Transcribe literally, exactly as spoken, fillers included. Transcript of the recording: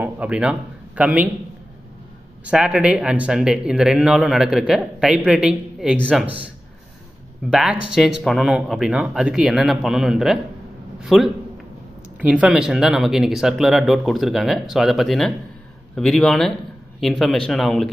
அப்படின்னா coming Saturday and Sunday இந்த ரெண்டு நாளும் நடக்கிறக்க typewriting exams batch change பண்ணணும் அப்படின்னா அதுக்கு என்னென்ன பண்ணணுன்ற ஃபுல் இன்ஃபர்மேஷன் தான் நமக்கு இன்றைக்கி சர்க்குலராக டோட் கொடுத்துருக்காங்க. ஸோ அதை பற்றின விரிவான இன்ஃபர்மேஷனை நான் உங்களுக்கு.